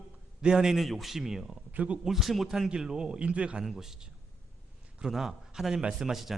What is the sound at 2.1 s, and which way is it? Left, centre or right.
A man's voice, centre.